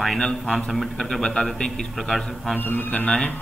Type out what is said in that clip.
Final form submit कर कर बता देते हैं किस प्रकार से फॉर्म सबमिट करना है।